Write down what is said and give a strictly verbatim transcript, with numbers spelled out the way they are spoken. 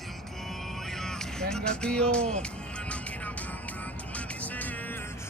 Venga, tío.